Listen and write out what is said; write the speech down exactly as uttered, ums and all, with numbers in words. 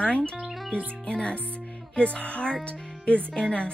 Mind is in us. His heart is in us.